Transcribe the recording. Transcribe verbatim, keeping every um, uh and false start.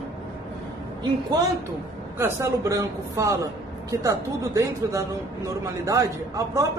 Enquanto Castelo Branco fala que está tudo dentro da normalidade, a própria